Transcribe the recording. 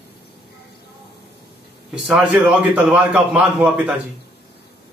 ये सारजे राव की तलवार का अपमान हुआ पिताजी।